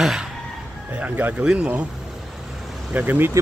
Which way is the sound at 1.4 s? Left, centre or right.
Centre.